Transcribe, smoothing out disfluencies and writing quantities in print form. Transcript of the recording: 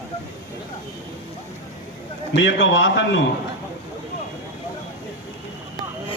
మీ యొక్క వాసనను.